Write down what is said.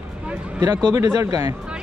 तेरा Covid result कहाँ है?